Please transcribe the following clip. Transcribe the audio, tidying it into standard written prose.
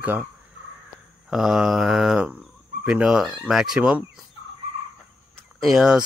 പിന്നെ മാക്സിമം.